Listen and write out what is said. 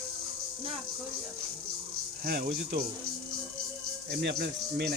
না, খড়ি আছে। হ্যাঁ, ওই যে তো এমনি আপনার মেয়ে।